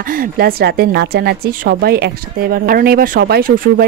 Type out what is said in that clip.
Plus রাতে নাচানাচি সবাই একসাথে এবার, কারণ এবার সবাই শ্বশুরবাড়ি।